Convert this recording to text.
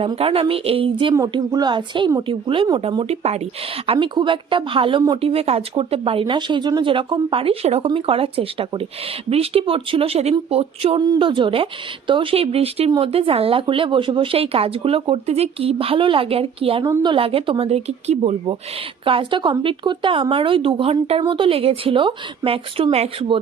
কারণ আমি এই যে মোটিভগুলো আছে এই মোটিভগুলোই মোটামুটি পারি। আমি খুব একটা ভালো মোটিভে কাজ করতে পারি না, সেই জন্য যেরকম পারি সেরকমই করার চেষ্টা করি। বৃষ্টি পড়ছিল সেদিন প্রচণ্ড জোরে, তো সেই বৃষ্টির মধ্যে জানলা খুলে বসে বসে এই কাজগুলো করতে যে কি ভালো লাগে আর কি আনন্দ লাগে তোমাদেরকে কি বলবো। কাজটা কমপ্লিট করতে আমার ওই 2 ঘন্টার মতো লেগেছিল, max two max.